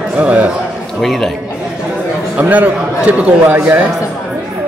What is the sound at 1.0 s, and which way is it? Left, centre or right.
Speech, centre.